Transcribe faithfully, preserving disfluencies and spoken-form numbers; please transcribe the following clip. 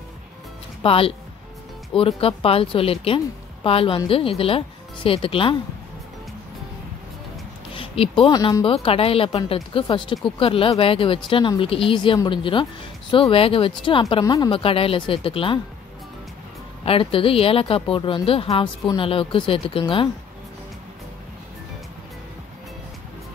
பால் ஒரு கப் பால் சொல்லியிருக்கேன். பால் வந்து இதில் சேர்த்துக்கலாம். இப்போது நம்ம கடாயில் பண்ணுறதுக்கு ஃபஸ்ட்டு குக்கரில் வேக வச்சுட்டா நம்மளுக்கு ஈஸியாக முடிஞ்சிடும். ஸோ வேக வச்சுட்டு அப்புறமா நம்ம கடாயில் சேர்த்துக்கலாம். அடுத்தது ஏலக்காய் பவுட்ரு வந்து ஹாஃப் ஸ்பூன் அளவுக்கு சேர்த்துக்குங்க.